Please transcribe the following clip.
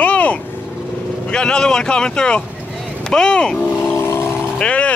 Boom! We got another one coming through. Boom! There it